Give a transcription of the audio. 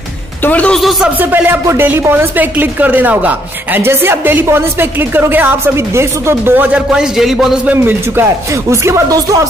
तो मेरे दोस्तों सबसे पहले आपको डेली बोनस पे क्लिक कर देना होगा। एंड जैसे आप डेली बोनस पे क्लिक करोगे आप सभी देख सकते हो 2000 coins daily bonus में मिल चुका है। उसके बाद दोस्तों आप